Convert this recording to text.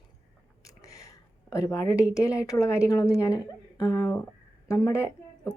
ഒരുപാട് ഡീറ്റെയിൽ ആയിട്ടുള്ള കാര്യങ്ങളൊന്നും ഞാൻ നമ്മുടെ.